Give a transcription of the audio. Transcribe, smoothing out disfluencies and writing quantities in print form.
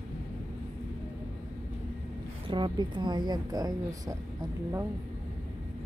Grabe kahayag kaayo sa adlaw.